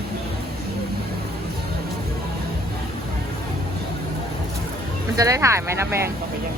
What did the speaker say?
มันจะได้ถ่ายไหมนะแมง